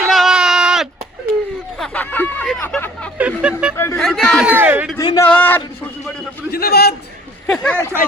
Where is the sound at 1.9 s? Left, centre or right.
Left.